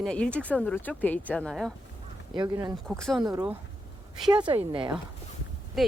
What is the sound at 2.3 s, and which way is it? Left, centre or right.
Speech, centre.